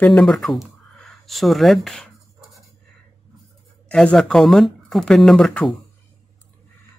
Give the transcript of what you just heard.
Pin number 2. So red as a common to pin number 2.